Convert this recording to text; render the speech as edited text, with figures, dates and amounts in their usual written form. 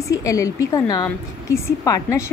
किसी एलएलपी का नाम किसी पार्टनरशिप।